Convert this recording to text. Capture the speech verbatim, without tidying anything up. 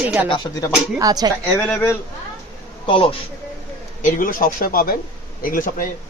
গেল। কাঁসার দুইটা বাটি। আচ্ছা। অ্যাভেলেবেল কলস, এগুলো সবসময় পাবেন। এগুলো সব।